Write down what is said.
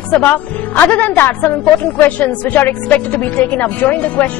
Sabha. Other than that, some important questions which are expected to be taken up during the question.